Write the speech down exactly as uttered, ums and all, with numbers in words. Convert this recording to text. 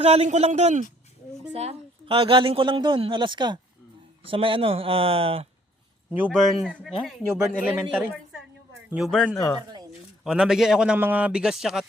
Galing ko lang doon. Sa? Kagaling ko lang doon, Alaska. Sa may ano, ah New Bern, eh? New Bern Elementary. New Bern, oh. Oh, namigay ako ng mga bigas tsaka.